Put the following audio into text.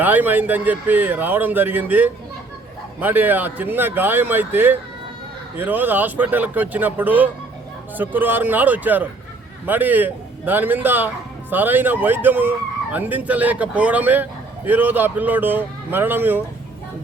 గాయమైందని చెప్పి రావడం జరిగింది. మరి ఆ చిన్న గాయమైతే ఈరోజు హాస్పిటల్కి వచ్చినప్పుడు శుక్రవారం నాడు వచ్చారు. మరి దాని మీద సరైన వైద్యము అందించలేకపోవడమే ఈరోజు ఆ పిల్లోడు మరణము.